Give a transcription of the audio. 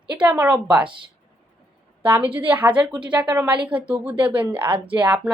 এটা আমার অভ্যাস। তো আমি যদি হাজার কোটি টাকারও মালিক হই, তবু দেখবেন যে আপনার।